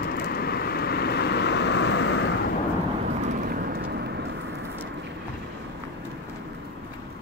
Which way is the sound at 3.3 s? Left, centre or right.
Right.